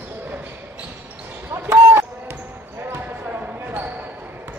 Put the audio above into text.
Tak jest! Nie daj, nie daj.